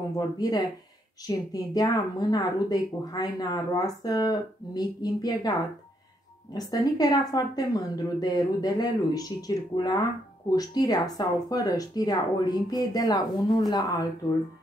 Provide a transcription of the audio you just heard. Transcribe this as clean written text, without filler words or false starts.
Convorbire și întindea mâna rudei cu haina roasă mic impiegat. Stănică era foarte mândru de rudele lui și circula cu știrea sau fără știrea Olimpiei de la unul la altul.